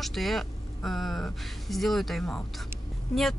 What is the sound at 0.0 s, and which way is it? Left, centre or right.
Speech, centre.